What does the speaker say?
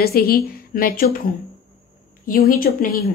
से ही मैं चुप हूँ, यूं ही चुप नहीं हूँ।